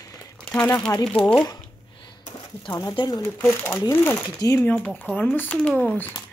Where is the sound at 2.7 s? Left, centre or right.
Left.